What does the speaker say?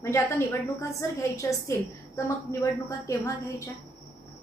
म्हणजे आता निवडणुका जर घ्यायच्या असतील तर मग निवडणुका केव्हा घ्यायच्या?